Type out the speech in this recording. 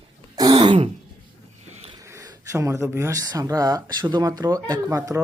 সম্মানিত ভিউয়ার্স, আমরা শুধুমাত্র একমাত্র।